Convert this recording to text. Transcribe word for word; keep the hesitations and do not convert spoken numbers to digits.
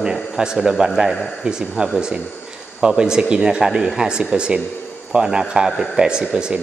เนี่ยพระโสดาบันได้แล้วยี่สิบห้าเปอร์เซ็นต์พอเป็นสกิทาคาได้อีกห้าสิบเปอร์เซ็นต์เพราะอนาคาเป็นแปดสิบเปอร์เซ็นต์